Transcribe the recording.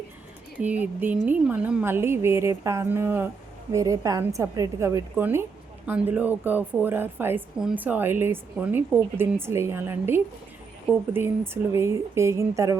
దీన్ని మనం మళ్ళీ వేరే ప్యాన్ సపరేట్గా పెట్టుకొని అందులో ఒక 4 or 5 spoons oil వేసుకొని పోపు దినుసులు వేయాలండి. పోపు దినుసులు వేగిన తర్వాత.